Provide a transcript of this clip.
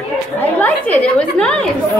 I liked it. It was nice.